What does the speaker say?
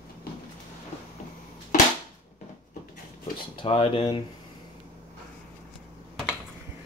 Put some Tide in.